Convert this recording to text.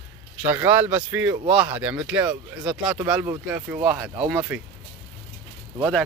شغال بس في واحد، يعني بتلاقي إذا طلعتوا بقلبه بتلاقي في واحد أو ما في. الوضع.